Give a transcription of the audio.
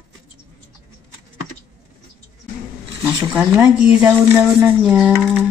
Masukkan lagi daun-daunannya.